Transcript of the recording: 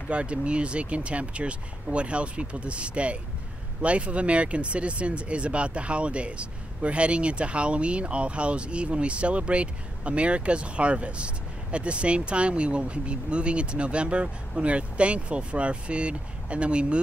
Regard to music and temperatures and what helps people to stay. Life of American Citizens is about the holidays. We're heading into Halloween, All Hallows Eve, when we celebrate America's harvest. At the same time, we will be moving into November when we are thankful for our food, and then we move